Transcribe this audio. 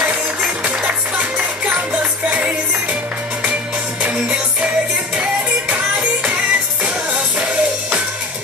That's what they call us crazy. And they'll say if anybody asks us.